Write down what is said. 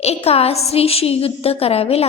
एका स्त्रीशी युद्ध करावे लागले.